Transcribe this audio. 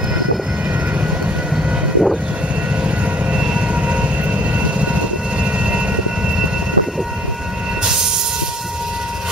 (no speech)